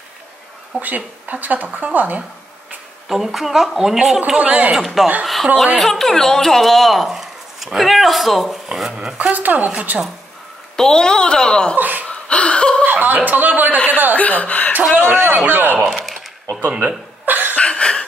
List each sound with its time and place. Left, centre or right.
0.7 s speech: right
3.1 s a woman's voice: centre
4.4 s speech: right
4.7 s speech: centre
8.7 s a woman's voice: centre
9.3 s speech: right
10.8 s a woman's voice: centre
11.7 s speech: right
12.1 s a sound: left
12.8 s speech: right
14.1 s speech: left
15.0 s speech: right
16.7 s chuckle: right
17.6 s a sound: left